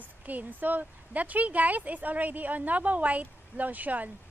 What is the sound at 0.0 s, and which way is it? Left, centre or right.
Speech, right.